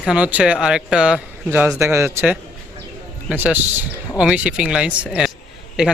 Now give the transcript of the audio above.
এখানে হচ্ছে আরেকটা জাহাজ দেখা যাচ্ছে, মেসার্স অমি শিপিং লাইন্স। এখান।